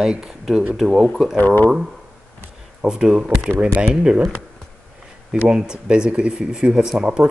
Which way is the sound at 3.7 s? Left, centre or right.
Centre.